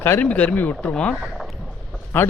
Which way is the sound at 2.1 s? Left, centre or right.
Left.